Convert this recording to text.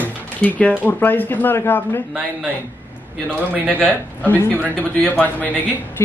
ठीक है, और प्राइस कितना रखा आपने? 99। ये 9वें महीने का है, अभी इसकी वारंटी बची हुई है 5 महीने की।